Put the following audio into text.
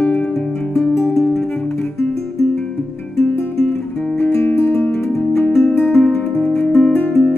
(no speech)